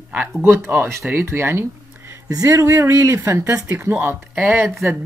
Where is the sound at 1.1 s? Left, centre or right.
Right.